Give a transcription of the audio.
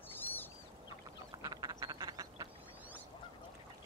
(no speech)